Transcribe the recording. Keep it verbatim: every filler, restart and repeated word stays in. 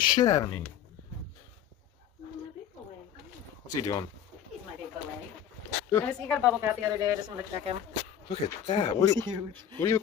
Shit out of me. My big boy. What's he doing? He's my big boy. I just, he got a bubble bath the other day. I just want to check him. Look at that. What do you, He's huge. What do you